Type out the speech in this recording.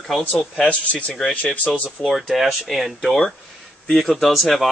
Console, passenger seats in great shape, so is the floor, dash, and door. Vehicle does have